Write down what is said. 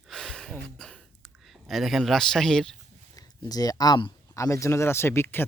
এই দেখেন রাজশাহীর যে আম, আমের জন্য যে রাজশাহী বিখ্যাত।